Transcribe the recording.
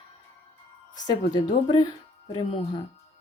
Все буде добре, перемога.